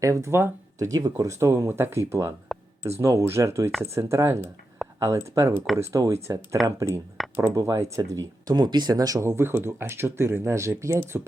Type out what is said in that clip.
F2, тоді використовуємо такий план. Знову жертвується центральна, але тепер використовується трамплін, пробивається дві. Тому після нашого виходу H4 на G5.